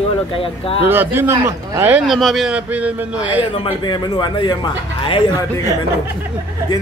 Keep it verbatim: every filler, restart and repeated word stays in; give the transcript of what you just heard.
Lo que hay acá. Pero a ti nomás, a él nomás vienen a pedir el menú. A ella nomás le piden el menú, a nadie más. A ella no le piden el menú.